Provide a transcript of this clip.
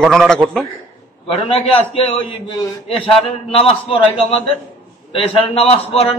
ঘটনাটা ঘটলো? ঘটনা কি, আজকে ওই এশারের নামাজ পড়াইলো আমাদের। তো এশারের নামাজ পড়ানোর।